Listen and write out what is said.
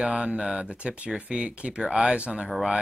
On the tips of your feet. Keep your eyes on the horizon.